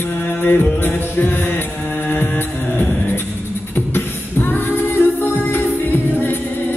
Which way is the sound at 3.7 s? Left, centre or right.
Left.